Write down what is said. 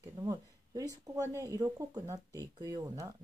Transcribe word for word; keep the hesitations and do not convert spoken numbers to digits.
けども、よりそこがね、色濃くなっていくような。